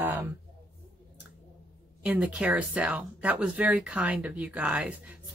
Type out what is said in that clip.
in the carousel. That was very kind of you guys.